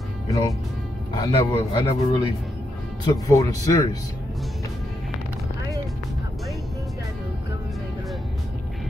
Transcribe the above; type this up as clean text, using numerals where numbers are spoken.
You know, I never really took voting serious. Why do you think that the government gonna